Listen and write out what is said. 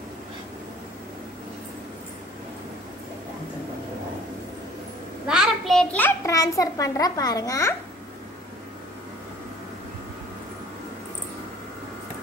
வேற பிளேட்ல ட்ரான்ஸ்ஃபர் பண்ற பாருங்க.